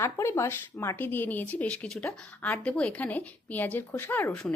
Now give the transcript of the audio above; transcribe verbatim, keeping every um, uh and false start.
তারপরে বাস মাটি দিয়ে নিয়েছি বেশ কিছুটা, আর দেবো এখানে পেঁয়াজের খোসা আর রসুন।